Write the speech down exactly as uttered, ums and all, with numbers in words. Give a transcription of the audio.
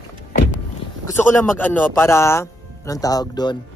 Gusto ko lang mag-ano para, anong tawag doon?